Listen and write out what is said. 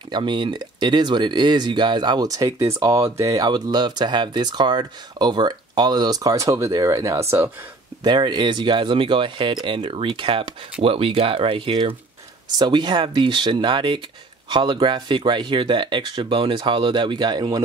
I mean, it is what it is, you guys. I will take this all day. I would love to have this card over all of those cards over there right now. So there it is, you guys. Let me go ahead and recap what we got right here. So we have the Shiinotic holographic right here, that extra bonus holo that we got in one